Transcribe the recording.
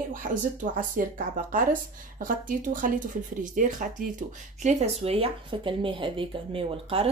وزدته عصير كعبه قارص، غطيته خليته في الفريجدير، خليته 3 سوايع فك الماء هذاك الماء والقارص.